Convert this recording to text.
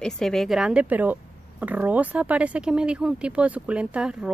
Se ve grande, pero rosa parece que me dijo, un tipo de suculenta rosa.